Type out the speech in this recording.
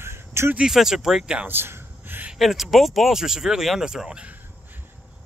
Two defensive breakdowns. And both balls were severely underthrown.